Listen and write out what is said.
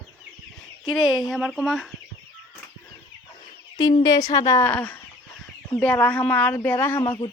কিরে আমার কমা তিনটে সাদা বেড়া হামা আর বেড়া হামা।